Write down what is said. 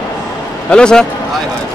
Hello sir. Hi.